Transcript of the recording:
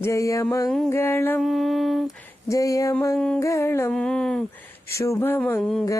జయమంగళం జయమంగళం శుభమంగళం.